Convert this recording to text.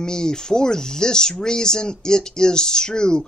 Me. For this reason it is through.